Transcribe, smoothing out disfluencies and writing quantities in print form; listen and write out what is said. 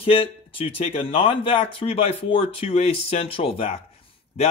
Kit to take a non-vac 3x4 to a central vac.